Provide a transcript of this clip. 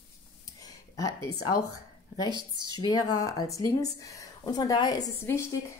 Ist auch rechts schwerer als links. Und von daher ist es wichtig,